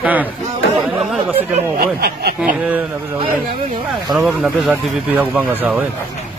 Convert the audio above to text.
Nali pa City Mall kwene. Napeza kuti panopa napeza DPP yakupanga zawo.